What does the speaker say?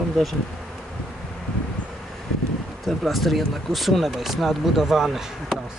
Sądzę, że ten plaster jednak usunę, bo jest nadbudowany i tam.